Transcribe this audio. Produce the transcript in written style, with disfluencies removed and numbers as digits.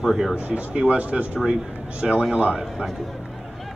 Her here. She's Key West history, sailing alive. Thank you.